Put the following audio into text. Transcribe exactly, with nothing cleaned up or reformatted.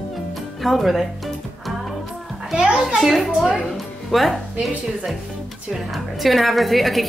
How old were they? Uh, They was like Two? four. What? Maybe she was like two and a half or Two and a half or three? Okay.